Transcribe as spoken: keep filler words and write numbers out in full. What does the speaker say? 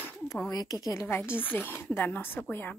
Vou ver o que que ele vai dizer da nossa goiaba.